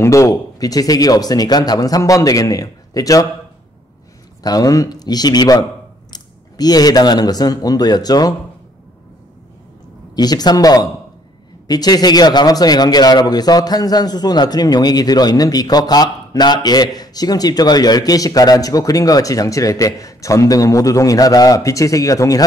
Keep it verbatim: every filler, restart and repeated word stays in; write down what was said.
농도, 빛의 세기가 없으니까 답은 삼 번 되겠네요. 됐죠? 다음 이십이 번. B에 해당하는 것은 온도였죠. 이십삼 번. 빛의 세기와 광합성의 관계를 알아보기 위해서 탄산수소 나트륨 용액이 들어있는 비커 가, 나, 예 시금치 잎조각을 열 개씩 가라앉히고 그림과 같이 장치를 했대. 전등은 모두 동일하다. 빛의 세기가 동일하다.